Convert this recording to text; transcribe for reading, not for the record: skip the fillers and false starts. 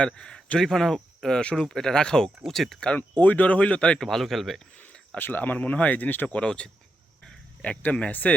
জরিমানা স্বরূপ এটা রাখা হোক উচিত, কারণ ওই ডরে হইলেও তারা একটু ভালো খেলবে। আসলে আমার মনে হয় এই জিনিসটা করা উচিত। একটা ম্যাচে।